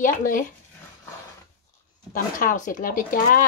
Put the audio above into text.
ยะเลย ตำข้าวเสร็จแล้วเด้อจ้า